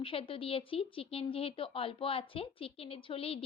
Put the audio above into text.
সেদ্ধ দিয়েছি, চিকেন যেহেতু অল্প আছে, চিকেনের ঝোলেই।